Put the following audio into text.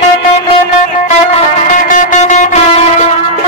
(no speech)